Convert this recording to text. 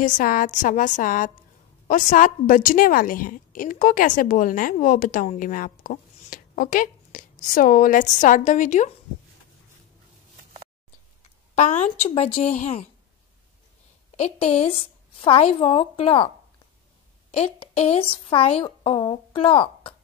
7, 7:15 और 7 बजने वाले हैं, इनको कैसे बोलना है वो बताऊंगी मैं आपको। Okay, so let's start the video. 5 बजे हैं। It is 5 o'clock. It is 5 o'clock.